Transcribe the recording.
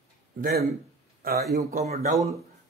Then you come down.